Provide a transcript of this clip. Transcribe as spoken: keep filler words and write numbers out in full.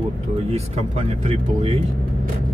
Вот есть компания трипл эй.